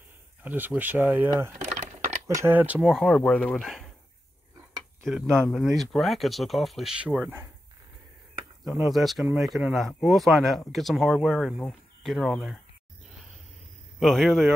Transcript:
I just wish I had some more hardware that would get it done. And these brackets look awfully short. Don't know if that's going to make it or not. But we'll find out. Get some hardware and we'll get her on there. Well, here they are.